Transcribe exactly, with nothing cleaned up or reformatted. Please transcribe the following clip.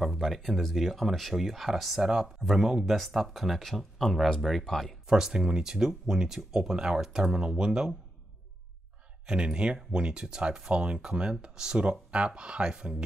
Everybody, in this video I'm going to show you how to set up remote desktop connection on Raspberry Pi. First thing we need to do, we need to open our terminal window, and in here we need to type following command sudo apt-get.